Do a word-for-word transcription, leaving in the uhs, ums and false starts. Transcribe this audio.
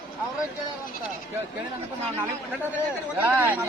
ಅವ್ರ ಕೇಳ್ಯಾರಂತ.